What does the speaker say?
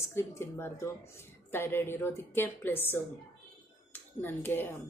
Ice cream ತಿನ್ನಬಾರ್ದು thyroid ಇರೋದಕ್ಕೆ, plus ನನಗೆ.